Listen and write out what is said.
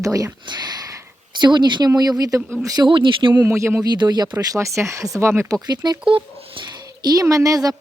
В сьогоднішньому моєму відео я пройшлася з вами по квітнику, і мене